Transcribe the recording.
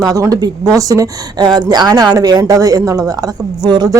അതുകൊണ്ട് ബിഗ് ബോസിന് ഞാനാണ് വേണ്ടത് എന്നുള്ളത് അതൊക്കെ വെറുതെ.